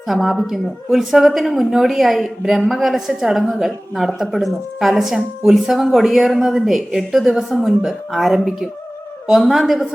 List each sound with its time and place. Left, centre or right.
0.1 s a woman's voice: centre